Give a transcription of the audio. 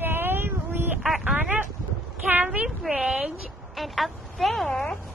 Today we are on a Cambie Bridge, and up there